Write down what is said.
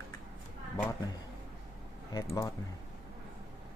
Board này, headboard này.